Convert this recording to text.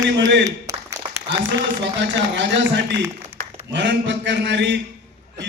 मरेल असं स्वतःच्या राजासाठी मरण पत्करणारी ही.